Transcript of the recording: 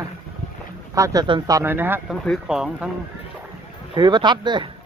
ภาพจะสั่นๆหน่อยนะฮะทั้งถือของทั้ง ถือประทัดด้วย